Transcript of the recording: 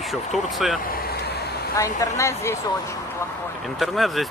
Еще в Турции. А интернет здесь очень плохой. Интернет здесь.